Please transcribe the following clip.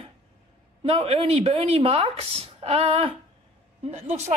No Ernie Bernie marks. Looks like.